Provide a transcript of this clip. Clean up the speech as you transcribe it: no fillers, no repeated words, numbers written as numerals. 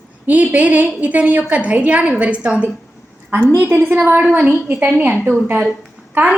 ఈ పేరే ఇతని యొక్క ధైర్యాన్ని వివరిస్తోంది. అన్నీ తెలిసినవాడు అని ఇతన్ని అంటూ ఉంటారు. కానీ